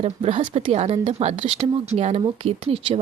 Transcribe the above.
బృహస్పతి ఆనందం, అదృష్టము, జ్ఞానము, కీర్తినిచ్చేవాడు.